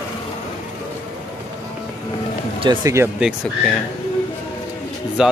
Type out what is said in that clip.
जैसे कि आप देख सकते हैं।